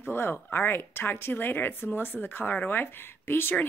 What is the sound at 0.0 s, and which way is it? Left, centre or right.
Speech, left.